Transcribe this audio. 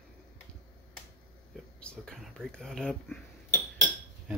Yep, so kind of break that up. And